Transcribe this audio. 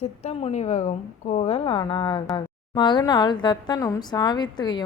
சித்தமுனிவரும் கூறலானார். மறுநாள் தத்தனும் சாவித்திரியும்.